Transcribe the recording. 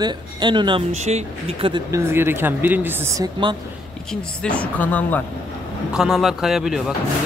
En önemli şey dikkat etmeniz gereken birincisi sekman, ikincisi de şu kanallar. Bu kanallar kayabiliyor. Bakın.